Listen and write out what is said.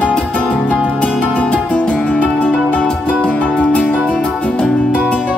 (no speech)